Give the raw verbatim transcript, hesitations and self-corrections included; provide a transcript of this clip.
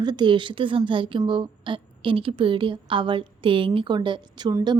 ദേഷ്യത്തിൽ സംസാരിക്കുമ്പോൾ എനിക്ക് പേടിയാ. അവൾ തേങ്ങിക്കൊണ്ട് ചുണ്ട്.